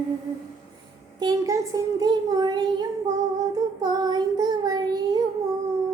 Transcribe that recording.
தேன்கள் சிந்தி மொழியும் போது பாய்ந்து வழியுமோ?